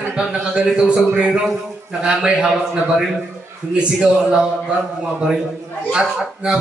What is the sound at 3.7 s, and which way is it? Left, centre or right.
Speech, centre.